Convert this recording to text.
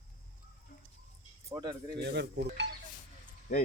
Photo எடுக்கிறேன்.